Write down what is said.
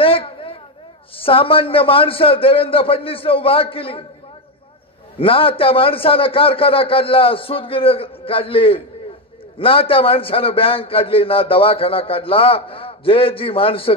एक सामान्य माणसं देवेंद्र फडणवीसनं उभा केली ना, त्या माणसानं कारखाना काढला, सूतगिरणी काढली ना, त्या माणसानं बँक काढली ना, दवाखाना काढला. जे जी माणसं.